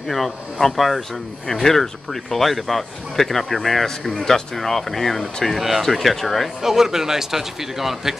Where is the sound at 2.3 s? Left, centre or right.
Centre.